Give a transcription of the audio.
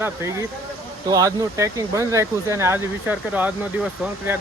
ખરાબ થઈ ગઈ, તો આજનું ટ્રેકિંગ બંધ રાખ્યું છે. અને આજે વિચાર કર્યો આજનો દિવસ સોનપ્રયાગ.